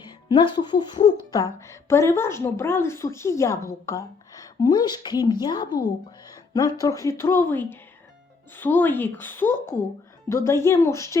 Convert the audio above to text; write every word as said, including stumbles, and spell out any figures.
На сухофруктах переважно брали сухі яблука. Ми ж, крім яблук, на трьохлітровий слоїк соку додаємо ще.